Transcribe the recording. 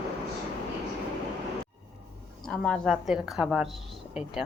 আমার রাতের খাবার এটা।